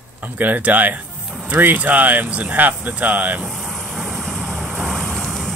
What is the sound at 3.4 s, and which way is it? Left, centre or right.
Vehicle, centre.